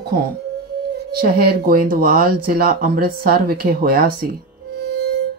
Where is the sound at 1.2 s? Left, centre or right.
Right.